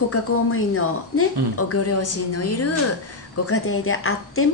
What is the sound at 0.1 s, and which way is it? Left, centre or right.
A woman's voice, left.